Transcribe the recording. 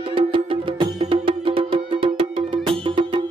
(no speech)